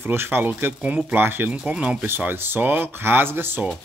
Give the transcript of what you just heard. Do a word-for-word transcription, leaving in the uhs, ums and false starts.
Frouxo falou que ele come o plástico. Ele não come não, pessoal. Ele só rasga só.